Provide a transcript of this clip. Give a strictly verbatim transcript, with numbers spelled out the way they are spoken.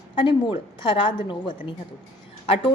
અને મૂળ થરાદનો વતની હતો. આ.